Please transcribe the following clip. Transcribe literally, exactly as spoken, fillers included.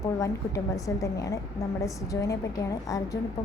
ഇപ്പോൾ വൻ കുറ്റം പറച്ചിൽ തന്നെയാണ്. നമ്മുടെ സിജോയിനെ പറ്റിയാണ് അർജുൻ ഇപ്പം.